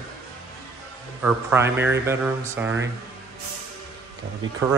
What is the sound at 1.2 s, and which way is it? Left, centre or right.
Speech, centre.